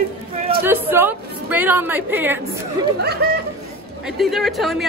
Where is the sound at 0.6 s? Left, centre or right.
Centre.